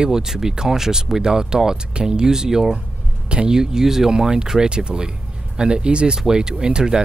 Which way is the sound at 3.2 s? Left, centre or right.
Right.